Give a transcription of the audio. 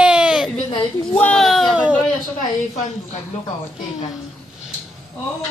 Wow. Soki aye fanduka biloko ya koteka.